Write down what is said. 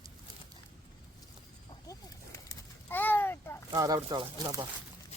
ആ, അതവിടുത്തോളാം. എന്നാപ്പാ.